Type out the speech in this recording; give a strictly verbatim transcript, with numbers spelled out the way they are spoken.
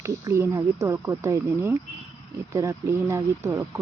ಕ್ಲೀನಾಗಿ ತೊಳ್ಕೊತಾ ಇದ್ದೀನಿ. ಈ ಥರ ಕ್ಲೀನಾಗಿ ತೊಳ್ಕೊಂಡು.